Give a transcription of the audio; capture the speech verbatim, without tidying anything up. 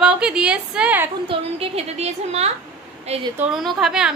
ওকে দিয়ে এসছে, এখন তরুণকে খেতে দিয়েছে মা। এই যে তরুণও খাবে।